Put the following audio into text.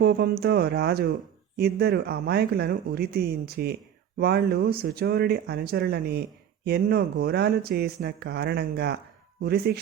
కోపంతో రాజు ఇద్దరు అమాయకులను ఉరి తీయించి వాళ్ళు సుచోరుడి అనుచరులని ఎన్నో ఘోరాలు చేసిన కారణంగా ఉరిశిక్ష.